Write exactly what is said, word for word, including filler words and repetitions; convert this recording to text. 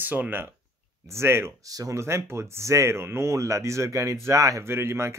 zero, secondo tempo zero, nulla, disorganizzati, è vero gli manca.